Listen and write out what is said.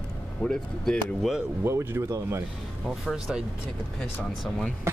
What if, dude, what would you do with all the money? Well, first I'd take a piss on someone.